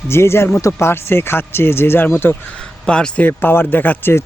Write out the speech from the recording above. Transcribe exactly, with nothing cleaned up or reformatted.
যে যার মতো পারছে খাচ্ছে, যে যার মতো পারছে পাওয়ার দেখাচ্ছে।